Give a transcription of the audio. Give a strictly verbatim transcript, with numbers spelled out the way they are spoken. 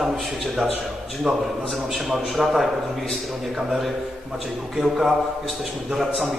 Witamy w świecie Dacia. Dzień dobry, nazywam się Mariusz Rata i po drugiej stronie kamery Maciej Kukiełka. Jesteśmy doradcami.